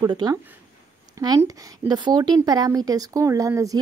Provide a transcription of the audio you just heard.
கொடுக்கலாம். அண்ட் இந்த 14 பேராமீட்டர்ஸ்க்கும் உள்ள அந்த